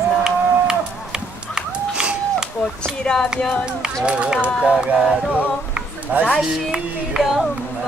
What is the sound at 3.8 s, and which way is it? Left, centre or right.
Child singing, centre.